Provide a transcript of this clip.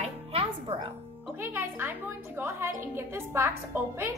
Hasbro. Okay guys, I'm going to go ahead and get this box open.